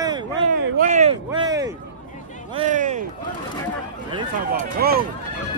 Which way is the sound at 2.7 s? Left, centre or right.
Right.